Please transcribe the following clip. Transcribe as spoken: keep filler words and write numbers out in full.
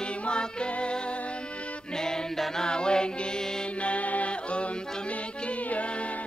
Mwake, nenda na wengine umtumikie.